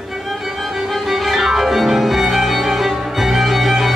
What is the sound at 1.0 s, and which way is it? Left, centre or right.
Violin, centre.